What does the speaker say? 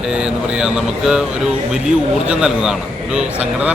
എന്താ പറയുക, നമുക്ക് ഒരു വലിയ ഊർജം നൽകുന്നതാണ്. ഒരു സംഘടനാ.